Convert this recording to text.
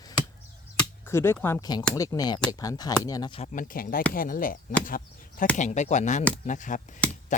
คือด้วยความแข็งของเหล็กแหนบเหล็กผานไถเนี่ยนะครับ มันแข็งได้แค่นั้นแหละนะครับ ถ้าแข็งไปกว่านั้นนะครับ